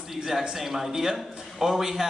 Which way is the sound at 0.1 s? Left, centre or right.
Centre.